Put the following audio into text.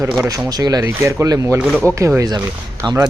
ছোটোখাটো সমস্যাগুলো রিপেয়ার করলে মোবাইলগুলো ওকে হয়ে যাবে। আমরা।